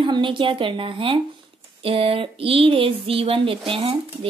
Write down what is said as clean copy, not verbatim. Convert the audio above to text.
हमने क्या करना है, e raise z1 लेते हैं।